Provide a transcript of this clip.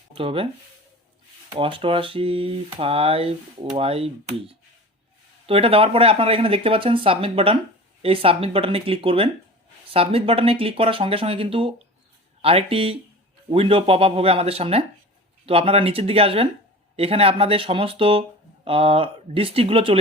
করতে হবে 88 5YB। তো এটা দেওয়ার পরে আপনারা এখানে দেখতে পাচ্ছেন সাবমিট বাটন। এই সাবমিট বাটনে ক্লিক করবেন। সাবমিট বাটনে ক্লিক করার সঙ্গে সঙ্গে কিন্তু আরেকটি window pop up হবে আমাদের সামনে। তো আপনারা নিচের দিকে আসবেন, এখানে আপনাদের সমস্ত ডিস্ট্রিক্টগুলো চলে।